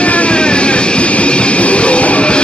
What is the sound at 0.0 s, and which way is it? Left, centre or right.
Music, left.